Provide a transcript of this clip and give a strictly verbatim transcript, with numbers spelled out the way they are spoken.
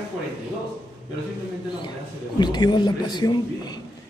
cuarenta y dos, pero simplemente la moneda se devaluó. Cultivar la pasión.